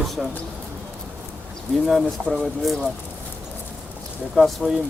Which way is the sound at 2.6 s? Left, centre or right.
Centre.